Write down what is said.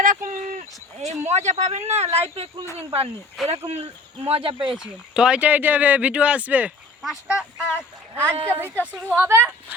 এরকম এই মজা পাবেন না, লাইফে কোনোদিন পাননি, এরকম মজা পেয়েছে। তো এটা ভিডিও আসবে। 5টা আজকে ভিডিও শুরু হবে।